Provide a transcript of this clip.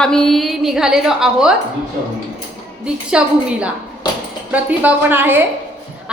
आम्ही निघालेलो आहोत दीक्षाभूमीला. प्रतिभा पण आहे.